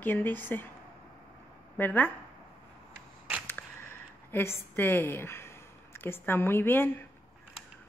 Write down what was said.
Quien dice, ¿verdad? Que está muy bien.